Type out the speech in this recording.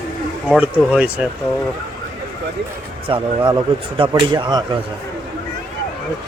મળતું હોય છે. તો ચાલો, આ લોકો છૂટા પડી ગયા. હા, આગળ છે.